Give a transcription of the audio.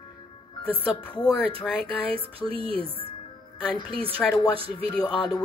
The support, right, guys? Please. And please try to watch the video all the way.